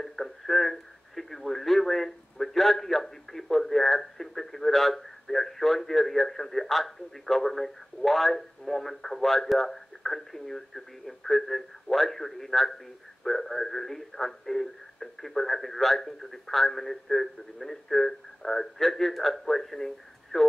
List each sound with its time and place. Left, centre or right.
0.0 s radio: centre
20.3 s radio: left